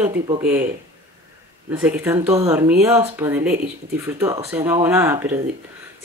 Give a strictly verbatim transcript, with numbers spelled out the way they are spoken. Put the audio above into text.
Tipo que, no sé, que están todos dormidos, ponele, y disfruto, o sea, no hago nada, pero.